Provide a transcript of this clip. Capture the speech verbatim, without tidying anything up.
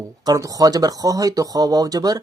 কারণ খ জবর খ হয় তো খ ওয়াও জবর।